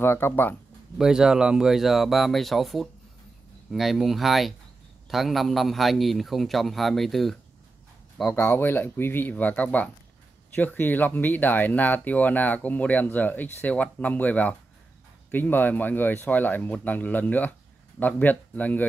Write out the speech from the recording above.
Và các bạn, bây giờ là 10 giờ 36 phút ngày mùng 2 tháng 5 năm 2024. Báo cáo với lại quý vị và các bạn, trước khi lắp Mỹ đài Nationa có model RXCW50 vào, kính mời mọi người soi lại một lần nữa, đặc biệt là người.